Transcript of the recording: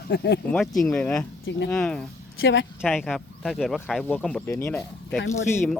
ผมว่าจริงเลยนะ จริงนะ อ่า เชื่อไหม ใช่ครับ ถ้าเกิดว่าขายวัวก็หมดเดือนนี้แหละ แต่ ขายหมด ขี้มัน